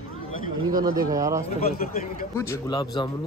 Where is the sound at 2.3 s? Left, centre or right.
Centre.